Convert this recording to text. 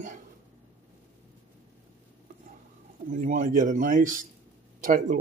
And you want to get a nice tight little